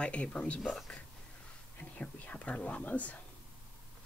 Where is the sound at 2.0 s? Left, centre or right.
Centre.